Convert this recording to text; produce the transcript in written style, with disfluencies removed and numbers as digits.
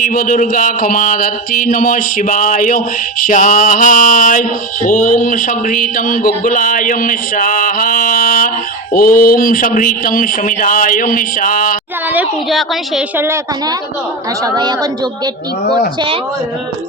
দুর্গা ক্ষমাধাত্রী নম শিবায় স্বাহায়। ওং সঘৃতং গোগুলায়ং স্বাহা। ওং সঘৃতং সমিধায়ং স্বাহা। আমাদের পুজো এখন শেষ হলো এখানে, আর সবাই এখন যজ্ঞের টিপ করছে।